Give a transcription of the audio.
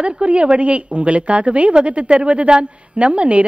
அதற்குரிய வழியை உங்களுக்காகவே வகுத்து தருவதுதான் நம்ம நேரம்.